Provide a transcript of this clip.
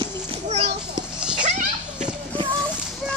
Bro. Bro.